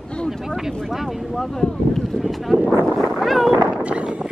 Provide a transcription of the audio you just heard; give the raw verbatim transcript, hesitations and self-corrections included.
Oh, Then we can get more wow, we love a.